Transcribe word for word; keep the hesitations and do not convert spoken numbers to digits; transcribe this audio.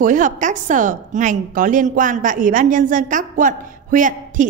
Phối hợp các sở, ngành có liên quan và Ủy ban Nhân dân các quận, huyện, thị.